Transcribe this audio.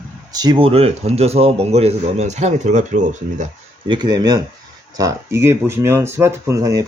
지보를 던져서 먼 거리에서 넣으면 사람이 들어갈 필요가 없습니다. 이렇게 되면, 자, 이게 보시면 스마트폰 상에.